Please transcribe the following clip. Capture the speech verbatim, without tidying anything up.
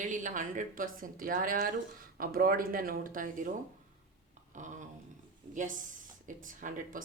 ಹೇಳಿಲ್ಲ hundred percent ಯಾರ್ಯಾರು ಅಬ್ರಾಡಿಂದ ನೋಡ್ತಾ ಇದ್ದೀರೋ, yes, it's hundred percent.